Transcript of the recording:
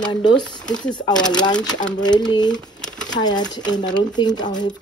Nando's, this is our lunch. I'm really tired and I don't think I'll have